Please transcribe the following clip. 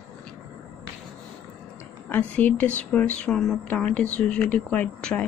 A seed dispersed from a plant is usually quite dry.